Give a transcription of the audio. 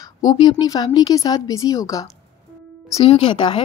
वो भी अपनी फैमिली के साथ बिजी होगा। सुयू कहता है,